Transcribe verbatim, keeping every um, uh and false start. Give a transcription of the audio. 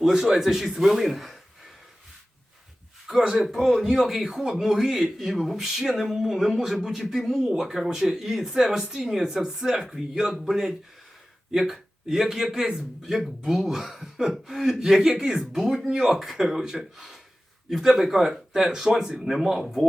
Лишається шість хвилин. Каже, про ніякий ход ноги і взагалі не, мо- не може бути іти мова. Короче, і це розцінюється в церкві, як, блядь, як, як якийсь, як, блу, як якийсь блудняк, короче. І в тебе, каже, те шансів нема.